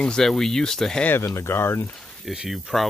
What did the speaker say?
Things that we used to have in the garden, if you probably